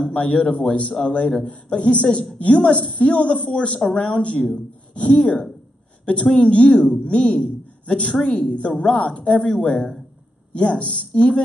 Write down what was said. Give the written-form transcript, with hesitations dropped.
My Yoda voice later. But he says, you must feel the force around you, here, between you, me, the tree, the rock, everywhere. Yes, even.